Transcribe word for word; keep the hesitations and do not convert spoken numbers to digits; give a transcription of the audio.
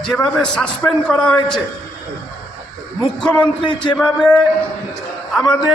যেভাবে সাসপেন্ড করা হয়েছে, মুখ্যমন্ত্রী যেভাবে আমাদের।